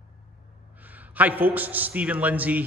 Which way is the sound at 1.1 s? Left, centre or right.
Centre.